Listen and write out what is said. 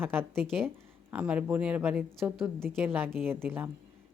ঢাকার থেকে আমার বোনের বাড়ির চতুর্দিকে লাগিয়ে দিলাম।